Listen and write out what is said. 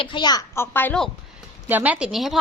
ก็บขยะออกไปลูก เดี๋ยวแม่ติดนี้ให้พ่อ